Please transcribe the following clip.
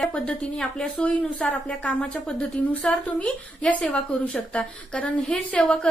पद्धतीने, आपल्या सोयीनुसार, आपल्या कामाच्या पद्धतीनुसार तुम्ही या सेवा करू शकता. कारण हे सेवा.